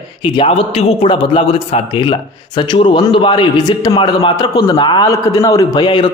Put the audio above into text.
ಇದು ಯಾವತ್ತಿಗೂ ಕೂಡ ಬದಲಾಗೋದಕ್ಕೆ ಸಾಧ್ಯ ಇಲ್ಲ. ಸಚಿವರು ಒಂದು ಬಾರಿ ವಿಸಿಟ್ ಮಾಡಿದ ಮಾತ್ರಕ್ಕೊಂದು 4 ದಿನ ಅವ್ರಿಗೆ ಭಯ ಇರುತ್ತೆ.